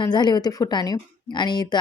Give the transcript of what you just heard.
झाले होते फुटाणे. आणि इथं.